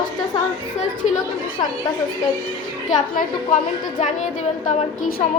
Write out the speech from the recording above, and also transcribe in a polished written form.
10টা সাবস্ক্রাইব ছিল কিন্তু 7টা সাবস্ক্রাইব। কি আপনারা একটু কমেন্টে জানিয়ে দেবেন তো আমার কী সমস্যা।